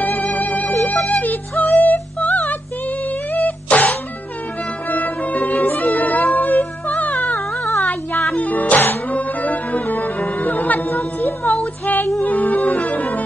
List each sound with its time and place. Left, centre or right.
0.0 s music: left
1.6 s female singing: left
3.4 s cough: left
4.8 s music: left
7.3 s a sound: left
7.8 s music: left